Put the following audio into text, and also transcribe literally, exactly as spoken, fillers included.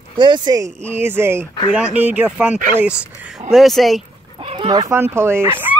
Lucy, easy. We don't need your fun police. Lucy, no fun police.